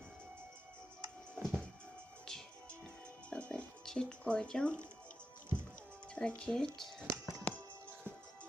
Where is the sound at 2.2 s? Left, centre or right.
Centre.